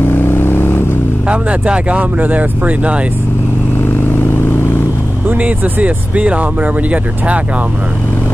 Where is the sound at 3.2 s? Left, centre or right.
Left.